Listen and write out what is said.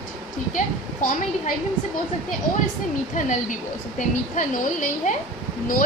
ठीक है, फॉर्मेल्डिहाइड भी हम इसे बोल सकते हैं और इसे मीथानल भी बोल सकते हैं। मीथानोल नहीं है, नोल।